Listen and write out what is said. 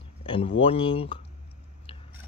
And warning.